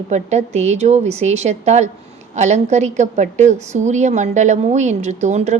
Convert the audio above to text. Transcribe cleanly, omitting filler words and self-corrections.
ஏற்பட்ட தேஜோ விசேஷத்தால் அலங்கரிக்கப்பட்டு சூரிய மண்டலமோ என்று தோன்ற.